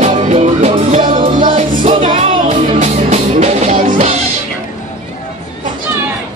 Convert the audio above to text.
Go, go, yellow lights, slow down. Red lights.